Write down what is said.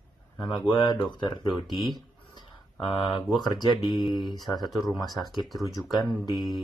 Nama gue Dr. Dodi. Gue kerja di salah satu rumah sakit rujukan di